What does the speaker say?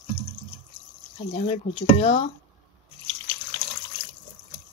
간장을 부어주고요.